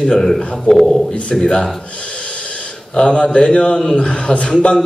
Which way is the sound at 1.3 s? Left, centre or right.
Centre.